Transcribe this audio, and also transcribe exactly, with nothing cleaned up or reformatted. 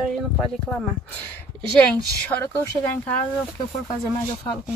A gente não pode reclamar. Gente, a hora que eu chegar em casa, o que eu for fazer mais eu falo com